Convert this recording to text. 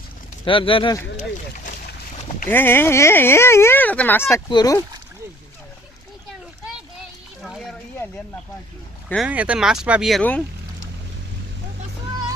ধৰ ধৰ ধৰ। এ এ এ এ এ, তাতে মাছ থাকবো আৰু। হে, ইয়াতে মাছ পাবি আৰু।